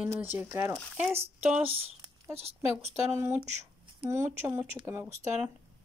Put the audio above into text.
Nos llegaron estos. Estos me gustaron mucho, mucho, mucho que me gustaron.